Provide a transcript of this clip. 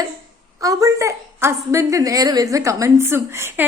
അവളുടെ ഹസ്ബൻഡ് നേരെ വരുന്ന കമന്റ്സും.